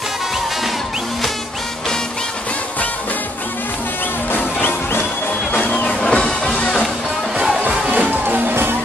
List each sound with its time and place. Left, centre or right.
4.3 s music: left
5.7 s music: left
7.3 s music: centre
7.9 s music: right